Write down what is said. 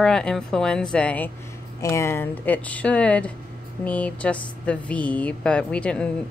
Parainfluenzae, and it should need just the V, but we didn't